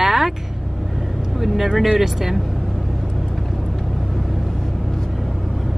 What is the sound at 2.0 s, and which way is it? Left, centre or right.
Speech, centre.